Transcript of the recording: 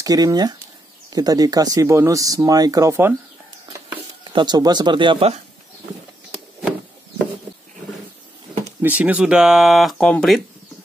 Kirimnya kita dikasih bonus mikrofon. Kita coba seperti apa. Di sini sudah komplit.